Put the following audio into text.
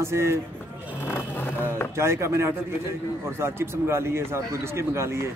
से चाय का मैंने ऑर्डर दिया, चाय का, और साथ चिप्स मंगा लिए, साथ कोई बिस्किट मंगा लिए।